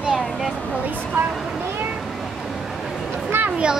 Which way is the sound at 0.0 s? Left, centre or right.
Centre.